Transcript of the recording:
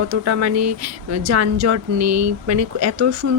অতটা মানে যানজট নেই, মানে এত সুন্দর।